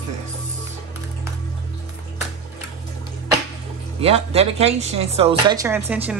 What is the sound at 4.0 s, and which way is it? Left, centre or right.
A woman's voice, right.